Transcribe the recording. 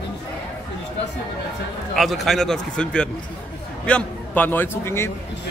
Also keiner darf gefilmt werden. Wir haben ein paar Neuzugänge.